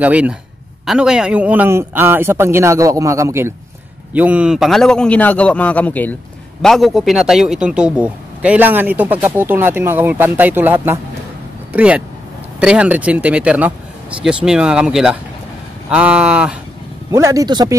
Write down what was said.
Gawin. Ano kaya yung unang isa pang ginagawa ko mga kamukil? Yung pangalawa kong ginagawa mga kamukil, bago ko pinatayo itong tubo, kailangan itong pagkaputol natin mga kamukil, pantay ito lahat na 300 cm, no? Excuse me mga kamukil ah. Mula dito sa